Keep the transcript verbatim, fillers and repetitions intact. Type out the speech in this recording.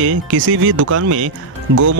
किसी भी दुकान में गौ।